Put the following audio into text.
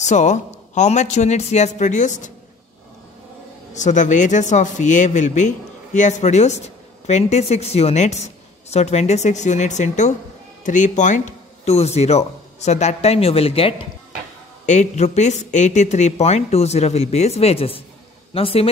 So how much units he has produced? So the wages of A will be, he has produced 26 units. So 26 units into 3.20. So that time you will get 8 rupees 83.20 will be his wages. Now similarly,